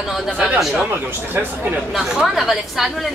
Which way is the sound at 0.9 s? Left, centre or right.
Right.